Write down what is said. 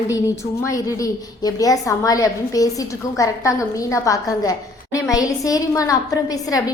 நீ சும்மா இருடி, எப்படியா சமாளி அப்படின்னு பேசிட்டு இருக்கும். கரெக்டாக அங்கே மீனா பார்க்காங்க. உடனே மயில் சரிம்மா நான் அப்புறம் பேசுகிறேன் அப்படின்னு.